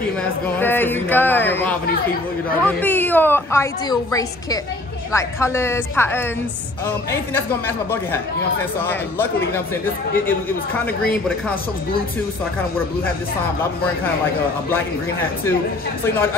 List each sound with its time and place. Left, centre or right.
0.6 s a woman's voice: centre